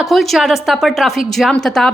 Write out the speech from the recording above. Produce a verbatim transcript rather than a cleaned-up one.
લાખોલ ચાર રસ્તા પર ટ્રાફિક જામ થતા.